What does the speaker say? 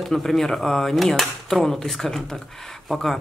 Например, не тронутый, скажем так, пока.